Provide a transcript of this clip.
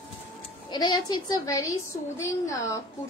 এটা যাচ্ছে, it's a very soothing.